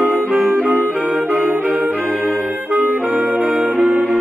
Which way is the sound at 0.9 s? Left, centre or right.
Right.